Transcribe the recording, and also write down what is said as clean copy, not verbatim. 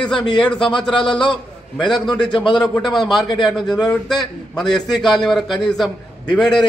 కనీసం ఈ 7 సంవత్సరాలలో మెదక్ నుండి మొదలుకుంటే మన మార్కెట్ యార్డ్ నుంచి మొదలుపెడితే మన ఎస్సీ కాలనీ వరకు కనీసం డివైడర్.